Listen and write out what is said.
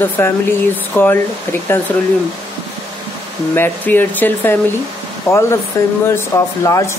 The family is called, correct answer will be matriarchal family. All the members of large